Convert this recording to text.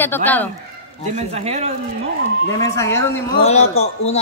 Te ha tocado. De mensajero ni modo. De mensajero ni modo. No, loco, una.